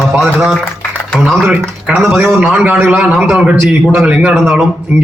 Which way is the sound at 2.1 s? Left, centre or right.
Right.